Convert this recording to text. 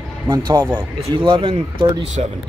Montalvo, 1137.